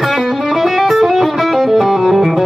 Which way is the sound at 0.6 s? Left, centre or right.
Centre.